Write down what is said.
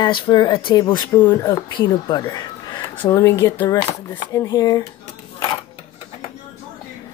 As for a tablespoon of peanut butter. So let me get the rest of this in here.